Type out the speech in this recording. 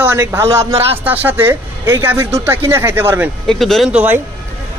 অনেক ভালো, আপনার আস্থার সাথে এই গাভীর দুধটা কিনে খাইতে পারবেন। একটু ধরেন তো ভাই।